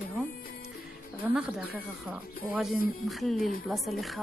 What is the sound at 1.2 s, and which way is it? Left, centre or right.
Speech, centre.